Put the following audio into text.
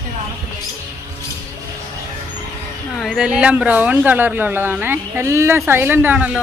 ഇതെല്ലാം ബ്രൗൺ കളറിലുള്ളതാണേ. എല്ലാം സൈലന്റ് ആണല്ലോ.